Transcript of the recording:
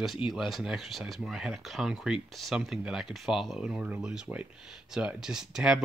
Just eat less and exercise more. I had a concrete something that I could follow in order to lose weight. So just to have